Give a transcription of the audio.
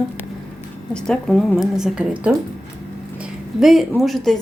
Ось так воно у мене закрито. Ви можете